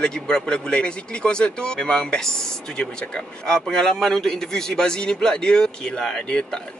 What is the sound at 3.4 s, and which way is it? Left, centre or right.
Speech, centre.